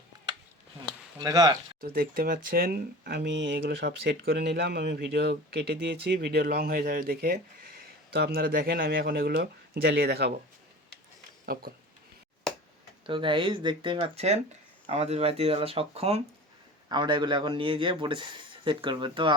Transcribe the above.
তো দেখতে পাচ্ছেন আমি এগুলো সব সেট করে নিলাম। আমি ভিডিও কেটে দিয়েছি, ভিডিও লং হয়ে যাবে দেখে। তো আপনারা দেখেন, আমি এখন এগুলো জ্বালিয়ে দেখাবো। অফ কর। তো গাইজ দেখতে পাচ্ছেন আমাদের বাড়িতে জ্বালা সক্ষম। আমরা এগুলো এখন নিয়ে গিয়ে বোর্ডে সেট করবো। তো।